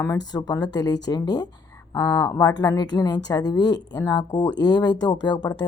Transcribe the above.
Comments రూపంలో తెలియచేయండి. వాటిలన్నిటిని నేను చదివి నాకు ఏవైతే ఉపయోగపడతాయో.